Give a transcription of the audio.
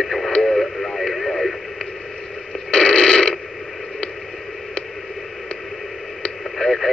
2495.